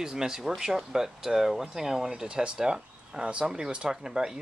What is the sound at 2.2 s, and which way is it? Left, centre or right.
Speech, right.